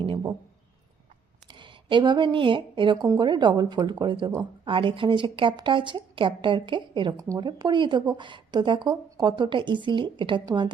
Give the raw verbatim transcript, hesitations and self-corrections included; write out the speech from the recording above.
নেব। এভাবে নিয়ে এরকম করে ডবল ফোল্ড করে দেবো। আর এখানে যে ক্যাপটা আছে, ক্যাপটাকে এরকম করে পরিয়ে দেবো। তো দেখো কতটা ইজিলি এটা তোমাদের।